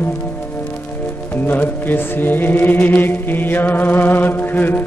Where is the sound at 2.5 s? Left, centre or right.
Left.